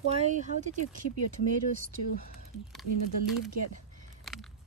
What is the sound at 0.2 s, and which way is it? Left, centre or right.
Speech, right.